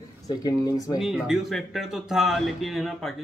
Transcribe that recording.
Second innings में। नहीं, due factor तो था, लेकिन है ना।